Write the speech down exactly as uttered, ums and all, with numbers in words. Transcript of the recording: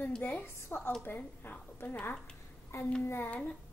And this will open, and I'll open that, and then